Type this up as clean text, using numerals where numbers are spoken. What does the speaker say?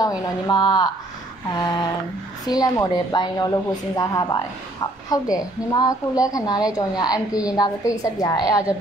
ရောက်ရင်တော့ ညီမ အဲ freelance model ပိုင်းတော့လုပ်ဖို့စဉ်းစားထားပါတယ်။ ဟုတ်တယ်၊ ညီမအခုလက်ခဏတဲ့ကြော်ညာ MK ရင်သားပသိဆပ်ပြာအဲအား။